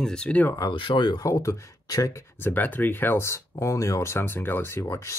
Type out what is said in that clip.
In this video, I will show you how to check the battery health on your Samsung Galaxy Watch.